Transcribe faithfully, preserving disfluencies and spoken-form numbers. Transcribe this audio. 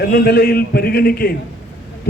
എന്ന നിലയിൽ പരിഗണിക്കുകയും.